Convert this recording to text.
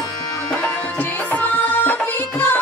हमरो जे स्वामी का।